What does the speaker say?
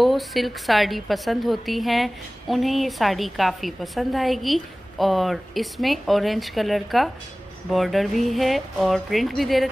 Silk sari पसंद होती हैं उन्हें ये साड़ी काफ़ी पसंद आएगी। और इसमें ऑरेंज कलर का बॉर्डर भी है और प्रिंट भी दे रखा।